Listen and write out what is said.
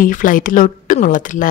ഈ ഫ്ലൈറ്റിൽ ഒട്ടും കൊള്ളത്തില്ല.